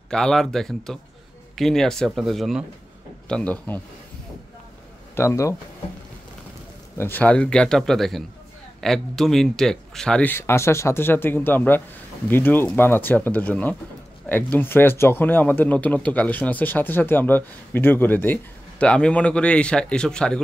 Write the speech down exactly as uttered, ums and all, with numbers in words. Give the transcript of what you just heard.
Colour দেখেন তো কি নিয়ে আসছে আপনাদের জন্য। টান দাও, হুম টান দাও। শাড়ির গেট আপটা দেখেন একদম ইনটেক। শাড়ি আসার সাথে সাথে কিন্তু আমরা ভিডিও বানাচ্ছি আপনাদের জন্য, একদম ফ্রেশ। যখনই আমাদের নতুনত্ব কালেকশন আছে সাথে সাথে আমরা ভিডিও করে দিই। তো আমি মনে করি এই এইসব শাড়িগুলো।